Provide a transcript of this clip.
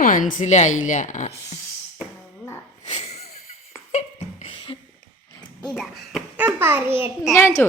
മനസ്സിലായില്ല. ഇതാ ഞാൻ പറയട്ടെ. ഞാൻ.